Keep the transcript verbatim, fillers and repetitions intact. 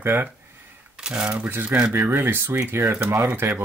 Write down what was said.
That, uh, which is gonna be really sweet here at the model table.